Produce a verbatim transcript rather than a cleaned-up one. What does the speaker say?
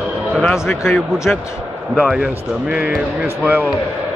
Razlika i u budžetu. Da, jeste. Mi, mi smo evo.